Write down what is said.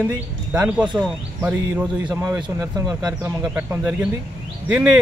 దానికోసం మరి ఈరోజు ఈ సమావేశం నిరసన కార్యక్రమంగా పెట్టడం జరిగింది. దీన్ని.